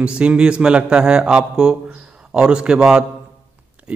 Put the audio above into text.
SIM भी इसमें लगता है आपको। और उसके बाद।